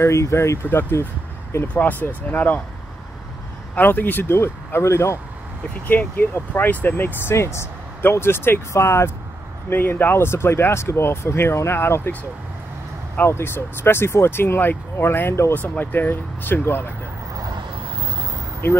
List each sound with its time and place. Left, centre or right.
0.0 s speech: left
3.7 s speech: left
5.9 s speech: left
7.2 s speech: left
13.2 s speech: left
15.7 s speech: left